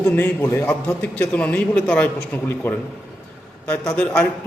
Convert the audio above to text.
নেই বলে, আধ্যাত্মিক চেতনা নেই বলে তারা এই প্রশ্নগুলি করেন। তাই তাদের আরেকটু।